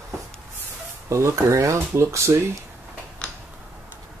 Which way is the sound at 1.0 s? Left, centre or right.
Right.